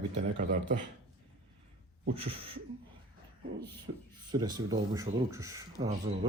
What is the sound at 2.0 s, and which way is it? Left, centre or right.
Speech, centre.